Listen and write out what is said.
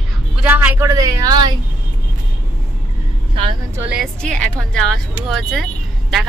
পূজা high করে দে, high. সব এখন চলে এসেছি, এখন যাওয়া শুরু হয়েছে। দেখা।